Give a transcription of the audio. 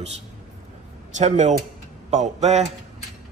10 mil bolt there.